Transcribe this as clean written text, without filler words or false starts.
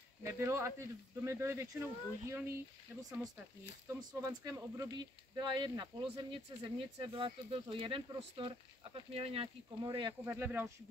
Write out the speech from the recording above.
Nebylo a ty domy byly většinou dvoudílný nebo samostatný. V tom slovanském období byla jedna polozemnice, zemnice, byl to jeden prostor a pak měly nějaký komory jako vedle v další.